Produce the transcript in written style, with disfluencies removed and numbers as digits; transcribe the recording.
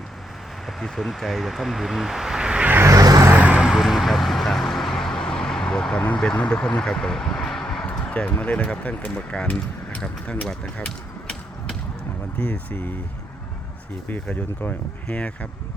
ครับที่สนใจจะทำบุญ ทำบุญนะครับสร้าง โบสถ์วัดหนองเบญนั่นเด้อครับนะครับก็ แจ้งมาเลยนะครับท่านกรรมการนะครับทั้งวัดนะครับ วันที่4 พฤศจิกายนก็แห่ครับ